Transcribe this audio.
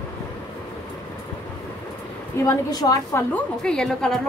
ఇది మనకి షార్ట్ పళ్ళు. Okay, yellow colour లో.